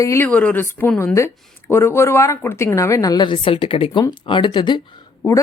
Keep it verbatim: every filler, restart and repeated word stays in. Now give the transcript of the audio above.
Daily ஒரு ஒரு spoon வந்து ஒரு ஒரு வாரம் கொடுத்தீங்கன்னாவே நல்ல ரிசல்ட் கிடைக்கும். அடுத்தது உடல்.